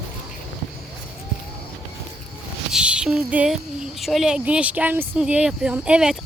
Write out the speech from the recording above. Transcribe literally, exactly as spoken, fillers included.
Şimdi şöyle güneş gelmesin diye yapıyorum. Evet.